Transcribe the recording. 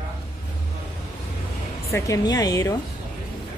Isso aqui é minha eira, ó.